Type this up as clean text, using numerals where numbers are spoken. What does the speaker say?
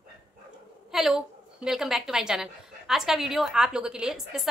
Hello, welcome back to my channel. आज का video आप लोगों के लिए स्पेशल।